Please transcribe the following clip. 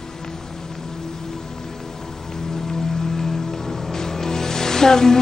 Love mo.